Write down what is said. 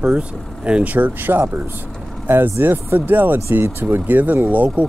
And church shoppers, as if fidelity to a given local